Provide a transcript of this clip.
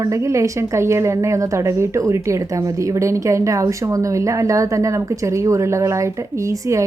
ഉണ്ടെങ്കിൽ ലേശം കയ്യിൽ എണ്ണയൊന്ന് തടവിയിട്ട് ഉരുട്ടിയെടുത്താൽ മതി. ഇവിടെ എനിക്ക് അതിന്റെ ആവശ്യമൊന്നുമില്ല. അല്ലാതെ തന്നെ നമുക്ക് ചെറിയ ഉരുളകളായിട്ട് ഈസി.